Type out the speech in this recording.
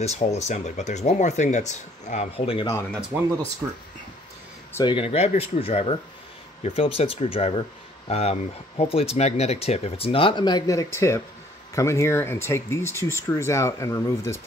This whole assembly. But there's one more thing that's holding it on, and that's one little screw. So you're going to grab your screwdriver, your Phillips head screwdriver. Hopefully it's a magnetic tip. If it's not a magnetic tip, come in here and take these two screws out and remove this.